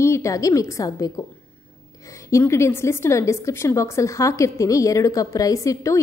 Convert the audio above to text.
ನೀಟಾಗಿ ಮಿಕ್ಸ್ ಆಗಬೇಕು. Ingredients list ನಾನು ಡಿಸ್ಕ್ರಿಪ್ಷನ್ ಬಾಕ್ಸಲ್ಲಿ ಹಾಕಿರ್ತೀನಿ. 2 ಕಪ್ ರೈಸ್ ಹಿಟ್ಟು,